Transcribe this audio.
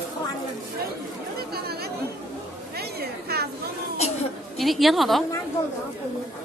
Ini iyan hodo?